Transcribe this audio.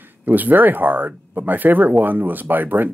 It was very hard, but my favorite one was by Brent.